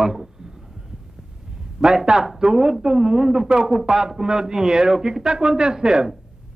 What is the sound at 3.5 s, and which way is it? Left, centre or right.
Speech, right.